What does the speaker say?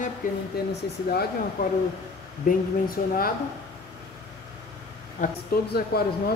Porque não tem necessidade, é um aquário bem dimensionado. Aqui, todos os aquários não.